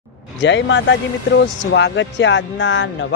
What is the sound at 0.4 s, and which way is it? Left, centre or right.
Speech, left.